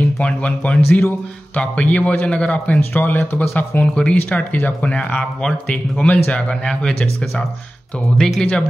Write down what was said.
19.1.0। तो आपका ये वर्जन अगर आपका इंस्टॉल है तो बस आप फ़ोन को रीस्टार्ट कीजिए, आपको नया ऐप वॉल्ट देखने को मिल जाएगा नया विजेट्स के साथ। तो देख लीजिए।